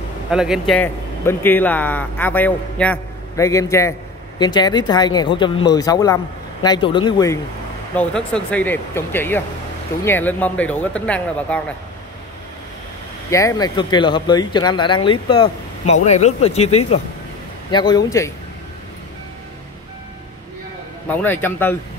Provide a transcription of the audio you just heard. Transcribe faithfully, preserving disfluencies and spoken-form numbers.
Đây là Gentra, bên kia là Aveo nha. Đây Gentra, Gentra ét hai nghìn không trăm mười sáu mươi lăm, ngay chủ đứng cái quyền, nội thất sơn si đẹp chuẩn chỉ rồi. Chủ nhà lên mâm đầy đủ cái tính năng rồi bà con này. Giá em này cực kỳ là hợp lý. Trần Anh đã đăng clip mẫu này rất là chi tiết rồi nha cô chú anh chị. Mẫu này trăm tư.